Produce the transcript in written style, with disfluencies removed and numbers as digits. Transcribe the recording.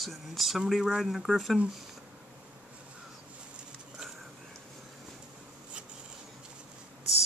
And somebody riding a griffin. Let's